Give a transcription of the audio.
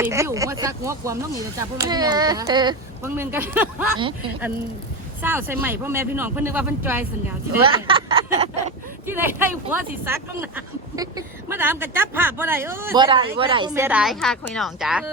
รีวิวหัวซักหัวความน้องนี่นะจ้าพ่อแม่พี่น้องจ้าบางหนึงกัน อันเศร้าใส่ใหม่พ่อแม่พี่น้องเพิ่นนึกว่าเพิ่นจอยสัญญาที่ไหนได้หัวสิซักลงน้ำมาดามก็จับภาพบ่ได้เอ้ย บ่ได้บ่ได้เสียดายค่ะพี่น้องจ๋า